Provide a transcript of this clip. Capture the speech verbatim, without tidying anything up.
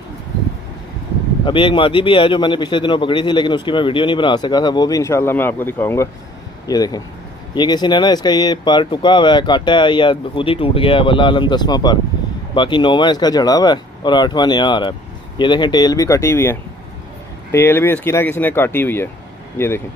अभी एक मादी भी है जो मैंने पिछले दिनों पकड़ी थी, लेकिन उसकी मैं वीडियो नहीं बना सका था, वो भी इंशाल्लाह मैं आपको दिखाऊंगा। ये देखें, ये किसी ने ना इसका ये पर टुका हुआ है, काटा है या खुद ही टूट गया है, वल्लाह आलम। दसवां पर, बाकी नौवां इसका झड़ा हुआ है और आठवां नया आ रहा है। ये देखें, टेल भी कटी हुई है, टेल भी इसकी ना किसी ने काटी हुई है, ये देखें।